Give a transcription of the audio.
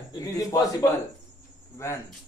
It is impossible. When?